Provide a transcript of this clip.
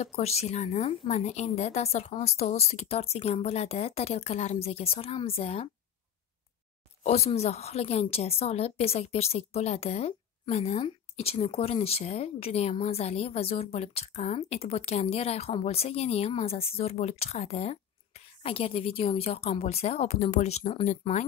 Ko'rishinglarni mana endi dasturxon stol ustiga tortsak ham bo'ladi. Tarelkalarimizga solamiz. O'zimiz xohlagancha solib bezak bersak bo'ladi. Mana ichini ko'rinishi juda ham mazali va zo'r bo'lib chiqqan. Aytib o'tganimdek, rayhon bo'lsa yana ham mazasi zo'r bo'lib chiqadi. Agarda videomiz yoqqan bo'lsa, obuna bo'lishni unutmang.